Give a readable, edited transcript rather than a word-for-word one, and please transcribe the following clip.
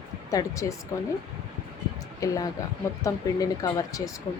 తడి చేసుకొని ఇలాగా మొత్తం పిండిని కవర్ చేసుకుంటూ.